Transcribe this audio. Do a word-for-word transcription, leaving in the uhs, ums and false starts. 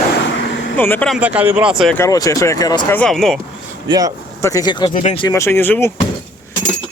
Ну, не прям така вібрація, короче, що як я розказав, ну, я, так як я кожен день в цій машині живу.